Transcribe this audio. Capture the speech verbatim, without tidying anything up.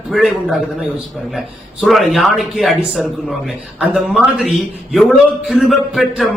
பிழை உண்டாகுதுன்னா யோசிச்சு பாருங்களேன். சொல்லுவாங்க, யானைக்கே அடி சறுக்குன்னுவாங்களே, அந்த மாதிரி எவ்வளவு கிருபை பெற்ற.